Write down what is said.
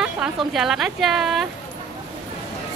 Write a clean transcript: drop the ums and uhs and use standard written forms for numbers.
Langsung jalan aja.